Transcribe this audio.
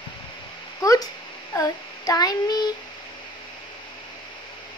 Could a tiny.